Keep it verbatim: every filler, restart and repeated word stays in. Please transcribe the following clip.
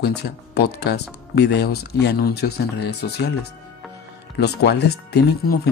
Podcasts, videos y anuncios en redes sociales, los cuales tienen como